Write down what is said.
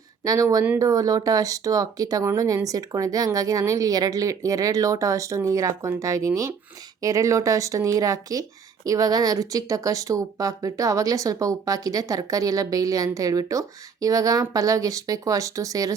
ನಾನು ಒಂದು ಲೋಟ ಅಷ್ಟು ಅಕ್ಕಿ ತಗೊಂಡು ನೆನೆಸಿಟ್ಕೊಂಡಿದ್ದೆ. ಹಂಗಾಗಿ ನಾನು ಇಲ್ಲಿ ಎರಡು ಲೋಟ ಅಷ್ಟು ನೀರು ಹಾಕ್ಕೊತಾ ಇದ್ದೀನಿ. 2 ಲೋಟ ಅಷ್ಟು ನೀರು ಹಾಕಿ ಇವಾಗ ರುಚಿಗೆ ತಕ್ಕಷ್ಟು ಉಪ್ಪು ಹಾಕ್ಬಿಟ್ಟು, ಆವಾಗಲೇ ಸ್ವಲ್ಪ ಉಪ್ಪು ಹಾಕಿದ್ದೆ ತರಕಾರಿ ಎಲ್ಲ ಬೇಯಲಿ ಅಂತ ಹೇಳ್ಬಿಟ್ಟು. ಇವಾಗ ಪಲಾವ್ಗೆ ಎಷ್ಟು ಬೇಕೋ ಅಷ್ಟು.